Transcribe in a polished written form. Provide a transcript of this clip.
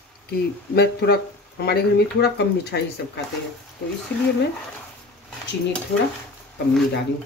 कि मैं थोड़ा, हमारे घर में थोड़ा कम मिठाई सब खाते हैं, तो इसलिए मैं चीनी थोड़ा कम ही डाली हूँ।